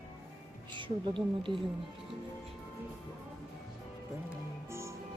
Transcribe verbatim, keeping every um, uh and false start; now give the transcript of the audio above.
Şurada da modeli var. Böyle olmuş.